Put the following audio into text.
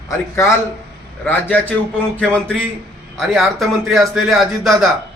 आणि काल राज्याचे उपमुख्यमंत्री आणि अर्थमंत्री असलेले अजितदादा.